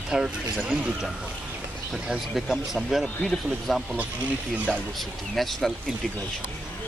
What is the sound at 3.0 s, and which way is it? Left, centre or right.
Speech, centre.